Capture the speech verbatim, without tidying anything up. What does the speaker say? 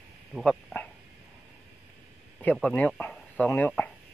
ดูครับ เทียบกับนิ้วสองนิ้ว